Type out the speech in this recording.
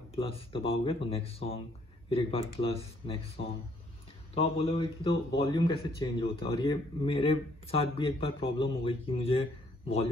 Plus दबाओगे तो next song, फिर एक बार plus next song. तो आप बोलोगे कि तो वॉल्यूम कैसे चेंज होता है? और ये मेरे साथ भी एक बार प्रॉब्लम हो गई कि मुझे वॉल्यूम।